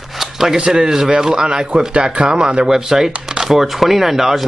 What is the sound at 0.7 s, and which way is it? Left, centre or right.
Speech, centre.